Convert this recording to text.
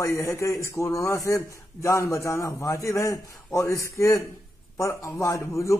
यह है कि इस कोरोना से जान बचाना वाजिब है और इसके पर वुजू।